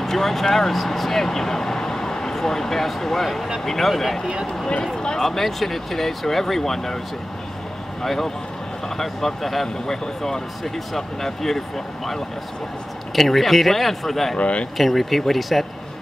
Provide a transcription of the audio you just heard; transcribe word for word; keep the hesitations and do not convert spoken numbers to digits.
George Harrison said, you know, before he passed away. We know that. I'll mention it today so everyone knows it. I hope, I'd love to have the wherewithal to see something that beautiful in my last words. Can you repeat it? Can't plan for that. Right. Can you repeat what he said?